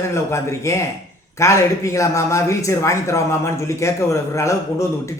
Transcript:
உட்காந்துருக்கேன், காலை எடுப்பீங்களா மாமா, வீல் சேர் வாங்கி தரவா மாமான்னு சொல்லி கேட்க விடுற அளவுக்கு கொண்டு வந்து விட்டுட்டு.